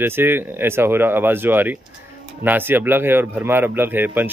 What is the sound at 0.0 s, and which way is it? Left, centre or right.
Speech, centre.